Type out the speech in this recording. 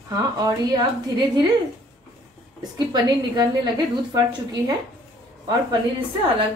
हाँ, और ये अब धीरे धीरे इसकी पनीर निकलने लगे, दूध फट चुकी है और पनीर इससे अलग।